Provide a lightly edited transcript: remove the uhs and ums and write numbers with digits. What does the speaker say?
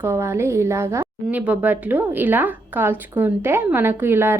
ఇలాగా అన్ని బొబ్బట్లు ఇలా కాల్చుకుంటే మనకు ఇలా.